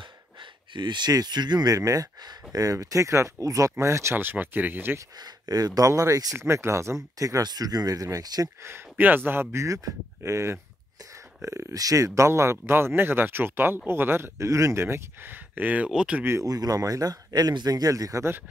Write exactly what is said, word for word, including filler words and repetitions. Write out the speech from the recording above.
Şey sürgün vermeye, e, tekrar uzatmaya çalışmak gerekecek. E, dalları eksiltmek lazım tekrar sürgün verdirmek için. Biraz daha büyüyüp e, şey dallar dal, ne kadar çok dal o kadar ürün demek. E, o tür bir uygulamayla elimizden geldiği kadar.